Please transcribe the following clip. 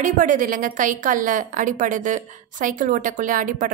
அடிபடுது இல்லைங்க, கை காலில் அடிபடுது, சைக்கிள் ஓட்டக்குள்ளே அடிபடுற.